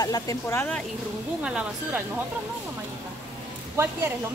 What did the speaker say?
La temporada y rungún a la basura. Nosotros no, mamayita. ¿Cuál quieres? ¿Lo